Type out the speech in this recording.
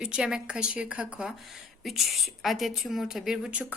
3 yemek kaşığı kakao, 3 adet yumurta, 1,5